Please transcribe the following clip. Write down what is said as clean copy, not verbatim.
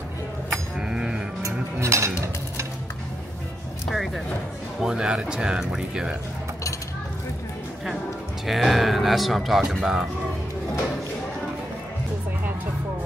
Very good. 1 out of 10. What do you give it? 10. 10. That's what I'm talking about. Because I had to fold.